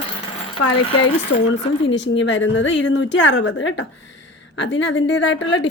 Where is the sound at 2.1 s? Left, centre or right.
Left.